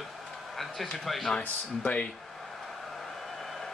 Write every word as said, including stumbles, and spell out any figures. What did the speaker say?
Anticipation. Nice. And Bay.